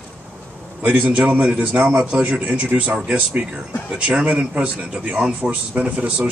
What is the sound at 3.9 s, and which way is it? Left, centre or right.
A man's voice, centre.